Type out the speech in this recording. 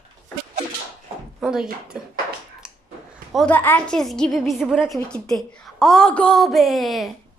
O da gitti. O da herkes gibi bizi bırakıp gitti. Aga be.